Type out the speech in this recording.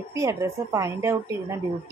IP address find out ചെയ്യുന്ന duty.